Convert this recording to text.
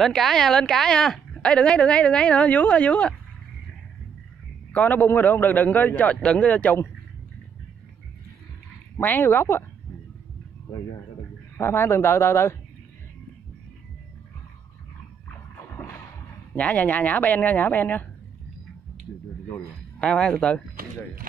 Lên cá nha, lên cá nha. Ê đừng ấy, đừng ấy, đừng ấy nữa, dướng á, dướng á. Coi nó bung ra được không? Đừng có cho trùng. Máng vô góc á. Khoan khoan, từ từ từ từ. Nhả nhả nhả nhả ben ra, nhả ben ra. Khoan khoan từ từ.